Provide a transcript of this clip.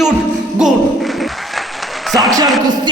Goal. സാക്ഷാൽ.